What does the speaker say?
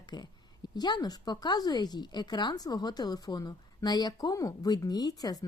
Януш показує їй екран свого телефону, на якому видніється.